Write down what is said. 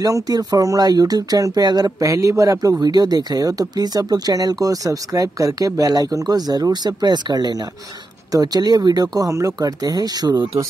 शिलोंग तीर formula YouTube channel पे अगर पहली बार आप लोग वीडियो देख रहे हो तो प्लीज़ आप लोग चैनल को सब्सक्राइब करके बेल आइकन को ज़रूर से प्रेस कर लेना। तो चलिए वीडियो को हम लोग करते हैं शुरू। तो।